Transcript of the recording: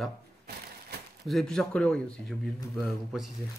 Vous avez plusieurs coloris aussi, j'ai oublié de vous préciser.